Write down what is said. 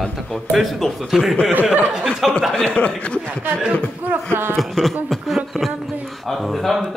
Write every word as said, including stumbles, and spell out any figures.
안타까워. 뺄 수도 없어. 참 다녀. 약간 좀 부끄럽다. 조금 부끄럽긴 한데. 아, 근데 사람들.